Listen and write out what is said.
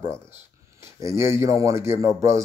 Brothers. And yeah, you don't want to give no brothers.